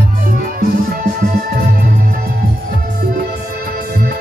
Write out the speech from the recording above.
(no speech)